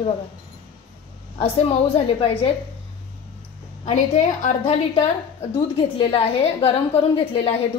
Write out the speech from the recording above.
बघा, असे मऊ झाले पाहिजेत. आणि इथे अर्धा लिटर दूध घेतलेलं आहे, गरम करून घेतलेलं आहे दूध.